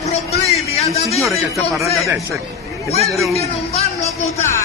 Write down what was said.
Il signore che sta parlando adesso è il numero uno. Quelli che non vanno a votare.